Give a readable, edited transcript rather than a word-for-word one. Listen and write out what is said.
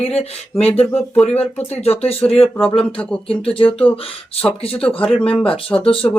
মেয়েদের পরিবার প্রতি যতই শরীরে প্রবলেম থাকুক, কিন্তু যেহেতু সব কিছু তো ঘরের মেম্বার সদস্য।